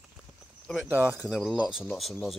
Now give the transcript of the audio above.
A bit dark, and there were lots and lots of